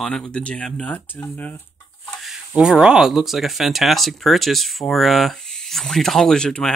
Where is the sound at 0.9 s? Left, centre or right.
Left.